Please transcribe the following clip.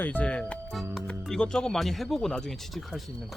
이제 이것저것 많이 해보고 나중에 취직할 수 있는.